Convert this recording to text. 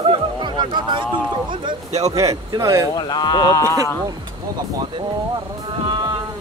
Yeah, okay. 现在我。